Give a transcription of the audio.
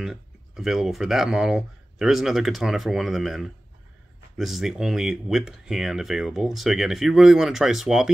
Available for that model. There is another katana for one of the men. This is the only whip hand available. So again, if you really want to try swapping